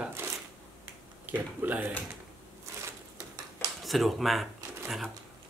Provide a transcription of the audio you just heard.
เก็บเลย สะดวกมากนะครับ